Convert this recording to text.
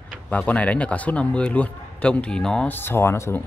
Và con này đánh được cả suốt 50 luôn. Trông thì nó sò, nó sử dụng.